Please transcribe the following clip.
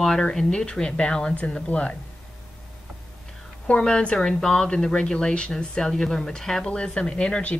Water and nutrient balance in the blood. Hormones are involved in the regulation of cellular metabolism and energy